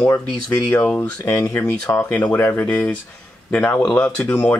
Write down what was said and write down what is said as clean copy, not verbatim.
More of these videos and hear me talking or whatever it is, then I would love to do more.